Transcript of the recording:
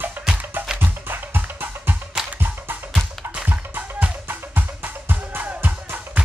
(no speech)